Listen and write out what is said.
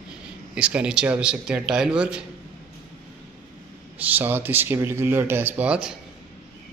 इसका नीचे आप देख सकते हैं टाइल वर्क, साथ इसके बिल्कुल अटैच बाथ।